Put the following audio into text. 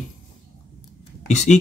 is